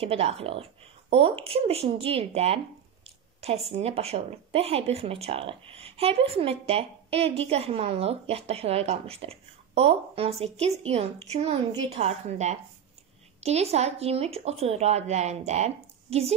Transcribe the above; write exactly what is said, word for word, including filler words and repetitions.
Məktəbə daxil olur. O, iki min beşinci ildə təhsilini başa vurur və hərbi xidmətə çağrılır. Hərbi xidmətdə elədiyi qəhrəmanlıq yaddaşlara qalmışdır. O, on səkkiz iyun iki min onuncu il tarixində gecə saat iyirmi üç otuz radələrində gizli